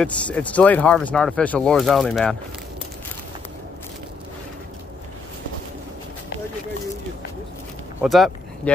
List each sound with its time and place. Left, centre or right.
0.0 s speech: centre
8.0 s speech: centre